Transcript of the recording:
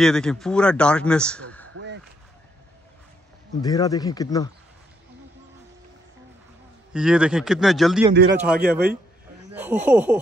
ये देखें पूरा डार्कनेस, अंधेरा देखें कितना, ये देखें कितना जल्दी अंधेरा छा गया भाई।